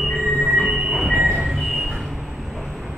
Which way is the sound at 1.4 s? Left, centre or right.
Centre.